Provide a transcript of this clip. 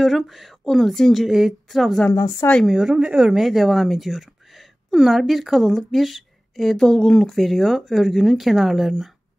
Onu zincir trabzandan saymıyorum ve örmeye devam ediyorum. Bunlar bir kalınlık, bir dolgunluk veriyor örgünün kenarlarına.